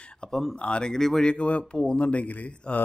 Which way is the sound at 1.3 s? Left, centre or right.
Left.